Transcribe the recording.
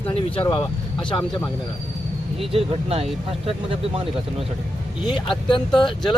शासनाने विचार व्हावा अशा आमच्या मागण्या राहतात. ही जी घटना आहे, फास्ट ट्रॅकमध्ये आपली मागणी का चालवण्यासाठी? ही अत्यंत जलद.